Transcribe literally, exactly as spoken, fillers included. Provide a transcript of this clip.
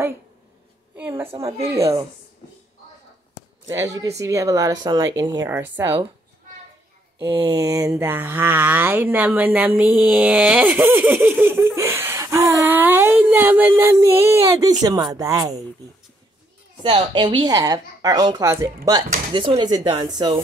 I didn't mess up my video. So as you can see, we have a lot of sunlight in here ourselves. And uh, hi, Nama Nami. Hi, Nama Nami. This is my baby. So, and we have our own closet, but this one isn't done. So.